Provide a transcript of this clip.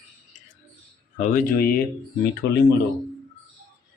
હવે જોઈએ મીઠો લીમડો.